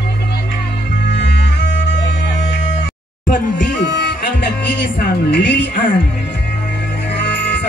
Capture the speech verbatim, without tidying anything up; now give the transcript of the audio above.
Kundi ang nag-iisang Lilian.